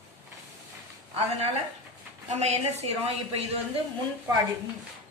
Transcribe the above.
அதனால நம்ம என்ன செய்யறோம், இப்போ இது வந்து முன்பாடி.